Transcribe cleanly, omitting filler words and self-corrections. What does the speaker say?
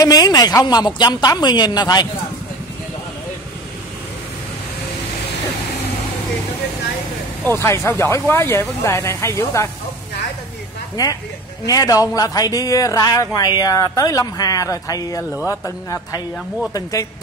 Cái miếng này không mà 180.000 nè thầy. Ô thầy sao giỏi quá về vấn đề này hay dữ ta. Nghe đồn là thầy đi ra ngoài tới Lâm Hà rồi thầy lựa từng, thầy mua từng cái.